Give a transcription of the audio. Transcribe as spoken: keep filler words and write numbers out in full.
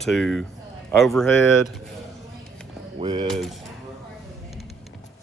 To overhead with.